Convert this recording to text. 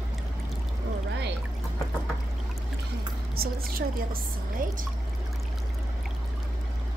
All right. Okay, so let's try the other side.